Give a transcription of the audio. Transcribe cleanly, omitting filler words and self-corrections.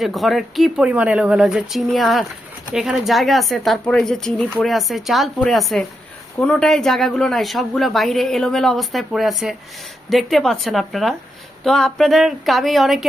যে ঘরের কি পরিমাণ এলোমেলো, যে চিনি আর এখানে জায়গা আছে, তারপরে এই যে চিনি পড়ে আছে, চাল পড়ে আছে, কোনোটাই জায়গাগুলো নাই, সবগুলো বাইরে এলোমেলো অবস্থায় পড়ে আছে, দেখতে পাচ্ছেন আপনারা। তো আপনাদের আমি অনেকে।